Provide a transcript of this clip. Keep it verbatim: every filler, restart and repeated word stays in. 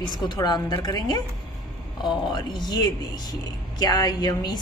इसको थोड़ा अंदर करेंगे और ये देखिए क्या यमी।